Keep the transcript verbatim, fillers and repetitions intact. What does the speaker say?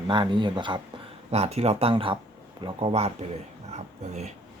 หน้านี้เห็นไหมครับรหัสที่เราตั้งทับเราก็วาดไปเลยนะครับตัวนี้